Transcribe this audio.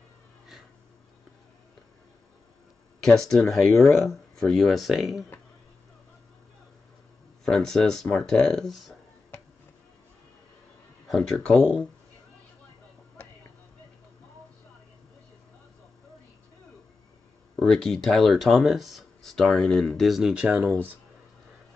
Keston Hiura for USA. Francis Martez. Hunter Cole. Ricky Tyler Thomas, starring in Disney Channel's